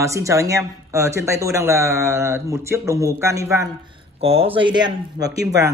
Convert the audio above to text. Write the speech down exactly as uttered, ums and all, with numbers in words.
À, xin chào anh em, ờ, trên tay tôi đang là một chiếc đồng hồ Carnival có dây đen và kim vàng.